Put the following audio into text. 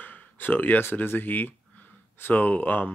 So yes, it is a he. So